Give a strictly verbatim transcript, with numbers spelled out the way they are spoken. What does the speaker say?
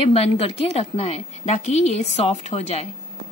बंद करके रखना है ताकि ये सॉफ्ट हो जाए।